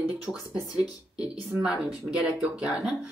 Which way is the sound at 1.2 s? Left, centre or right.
Centre.